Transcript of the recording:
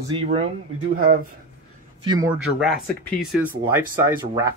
Z room. We do have a few more Jurassic pieces, life-size raptor.